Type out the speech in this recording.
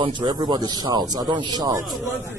Country, everybody shouts. I don't shout.